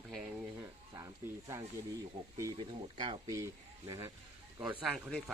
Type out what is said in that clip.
แพงเนี่ยฮะ3 ปีสร้างเจดีย์อีก6 ปีเป็นทั้งหมด 9 ปีนะฮะก่อสร้างเขาได้